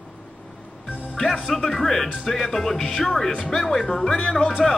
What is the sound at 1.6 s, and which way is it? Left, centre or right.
Speech, centre.